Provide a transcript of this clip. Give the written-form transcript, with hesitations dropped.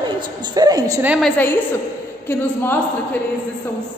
Diferente, né? Mas é isso que nos mostra que eles estão.